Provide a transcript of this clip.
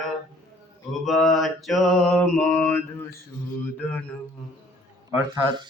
উবাচ মধুসূদন। অর্থাৎ।